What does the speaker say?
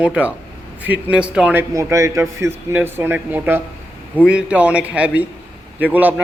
মোটা, ফিটনেসটা অনেক মোটা, এটার ফিটনেস অনেক মোটা, হুইলটা অনেক হ্যাভি, যেগুলো আপনার।